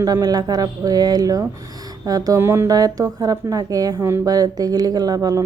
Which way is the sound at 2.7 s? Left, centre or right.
Right.